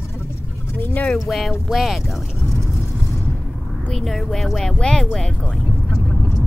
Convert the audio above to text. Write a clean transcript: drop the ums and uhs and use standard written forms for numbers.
We know where we're going. We know where we're going.